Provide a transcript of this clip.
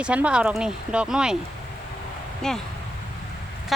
ฉันบ่เอาดอกนี่ ดอกน้อย เนี่ย